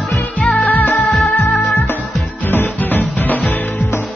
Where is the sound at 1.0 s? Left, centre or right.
Centre.